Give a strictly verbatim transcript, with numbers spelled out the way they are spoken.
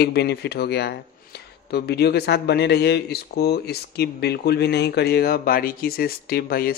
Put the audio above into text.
एक बेनिफिट हो गया है। तो वीडियो के साथ बने रहिए, इसको स्किप बिल्कुल भी नहीं करिएगा, बारीकी से स्टेप बाय।